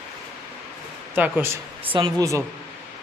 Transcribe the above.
Також санвузол.